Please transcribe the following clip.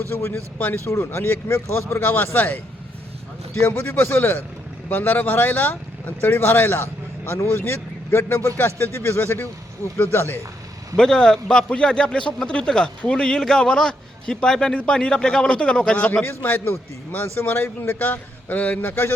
उजनीच पाणी सोडून आणि एकमेव खवासपूर गाव असं आहे, टेम्पो बी बसवलं बंधारा भरायला आणि तळी भरायला आणि उजनीत गट नंबर काय असतील ते भिजवायसाठी उपलब्ध झाले. बरं, बापूजी आधी आपल्या स्वप्नात तरी होतं का फुल येईल गावाला, ही पाईपलाईन पाणी येईल आपल्या गावाला, होतं का लोकांच्या स्वप्नात? मागणीच माहीत नव्हती. माणसं म्हणाय नका नकाशा.